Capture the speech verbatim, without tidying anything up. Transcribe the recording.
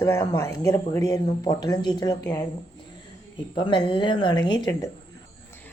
വരാൻ ഭയങ്കര പേടിയായിരുന്നു, പൊട്ടലും ചീറ്റലൊക്കെ ആയിരുന്നു. ഇപ്പം മെല്ലെ ഒന്ന് അടങ്ങിയിട്ടുണ്ട്.